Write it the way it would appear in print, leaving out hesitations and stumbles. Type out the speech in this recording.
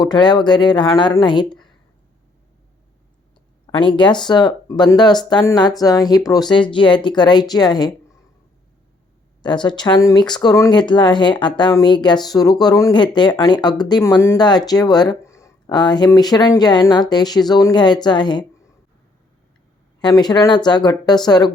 गुठळ्या वगैरे राहणार नाहीत. आणि गॅस बंद असतानाच ही प्रोसेस जी आहे ती करायची आहे. तर असं छान मिक्स करून घेतलं आहे. आता मी गॅस सुरू करून घेते आणि अगदी मंद आचेवर हे मिश्रण जे आहे ना ते शिजवून घ्यायचं आहे. ह्या मिश्रणाचा घट्टसर.